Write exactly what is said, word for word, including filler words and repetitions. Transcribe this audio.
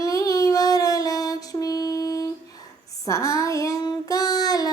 Varalakshmi. సాయంకాల.